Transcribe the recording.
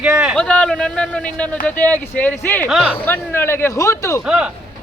ಮೊದಲು ನನ್ನನ್ನು ನಿನ್ನನ್ನು ಜೊತೆಯಾಗಿ ಸೇರಿಸಿ ಮಣ್ಣೊಳಗೆ ಹೂತು.